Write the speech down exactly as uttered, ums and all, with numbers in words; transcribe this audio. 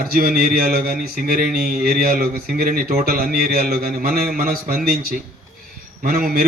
RG one ఏరియాలో కానీ, సింగరేణి ఏరియాలో, సింగరేణి టోటల్ అన్ని ఏరియాల్లో కానీ మనం మనం స్పందించి మనము మెరుగు.